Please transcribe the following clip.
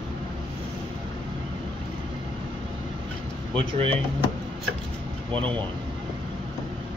Butchering 101.